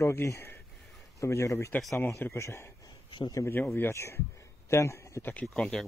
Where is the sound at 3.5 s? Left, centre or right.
Left.